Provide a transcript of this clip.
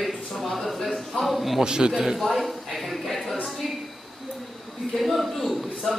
Может,